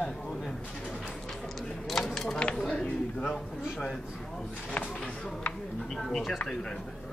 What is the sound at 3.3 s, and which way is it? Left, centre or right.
Speech, centre.